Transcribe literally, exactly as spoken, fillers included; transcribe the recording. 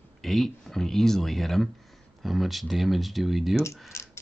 Eight. We easily hit him. How much damage do we do?